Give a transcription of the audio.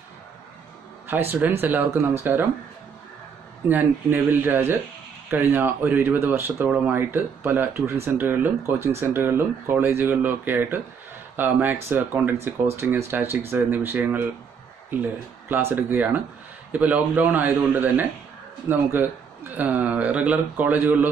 Hi students, എല്ലാവർക്കും നമസ്കാരം. ഞാൻ നെവിൽ രാജ്. കഴിഞ്ഞ ഒരു 20 വർഷത്തോളമായിട്ട് പല ട്യൂഷൻ സെന്ററുകളിലും കോച്ചിങ് സെന്ററുകളിലും കോളേജുകളിലും ഒക്കെ ആയിട്ട് maths, accountancy, costing, statistics എന്നീ വിഷയങ്ങളിൽ ക്ലാസ് എടുക്കുകയാണ്. ഇപ്പോൾ ലോക്ക്ഡൗൺ ആയതുകൊണ്ട് തന്നെ നമുക്ക് റെഗുലർ കോളേജുകളിലോ